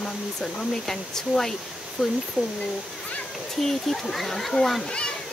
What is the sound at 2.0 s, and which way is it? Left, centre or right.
Speech, right.